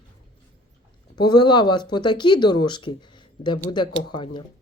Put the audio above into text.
Повела вас по такій дорожці, де буде кохання.